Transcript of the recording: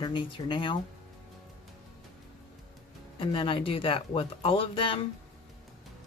Underneath your nail. And then I do that with all of them.